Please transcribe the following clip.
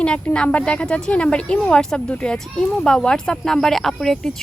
একটি নাম্বার দেখা যাচ্ছে, এই নাম্বার ইমো হোয়াটসঅ্যাপ দুটোই আছে। ইমো বা হোয়াটসঅ্যাপ নাম্বারে আপুর একটি।